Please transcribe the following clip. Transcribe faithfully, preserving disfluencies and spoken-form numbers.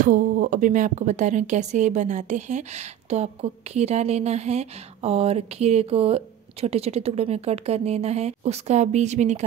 तो अभी मैं आपको बता रही हूँ कैसे बनाते हैं। तो आपको खीरा लेना है और खीरे को छोटे छोटे टुकड़ों में कट कर लेना है, उसका बीज भी निकाल।